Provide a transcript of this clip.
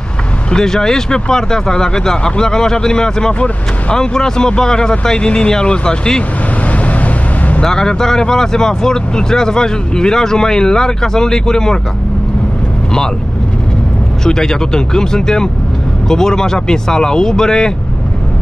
Tu deja ești pe partea asta, acum dacă nu așteaptă nimeni la semafor, am curaj să mă bag așa să tai din linia lui ăsta, știi? Dacă aștepta careva la semafor, tu trebuia să faci virajul mai în larg ca să nu le iei cu remorca. Mal. Și uite aici tot în câmp suntem. Coborâm așa prin Salaubre.